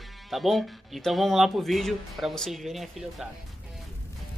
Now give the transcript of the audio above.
Tá bom? Então vamos lá pro vídeo para vocês verem a filhotada.